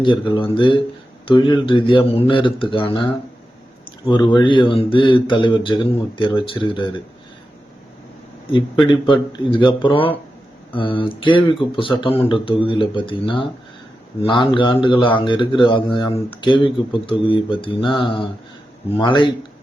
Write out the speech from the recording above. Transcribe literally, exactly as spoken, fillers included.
இளைஞர்கள் வந்து தொழில் ரீதியாக முன்னேறத்துக்கான ஒரு வழியை வந்து தலைவர் ஜெகன்மூர்த்தியார் வச்சிருக்கிறாரு. இப்படிப்பட் இதுக்கப்புறம் கேவி குப்பம் சட்டமன்ற தொகுதியில் பார்த்தீங்கன்னா நான்கு ஆண்டுகளாக அங்கே இருக்கிற அந்த அந்த கேவி குப்பம் தொகுதி பார்த்தீங்கன்னா மலை.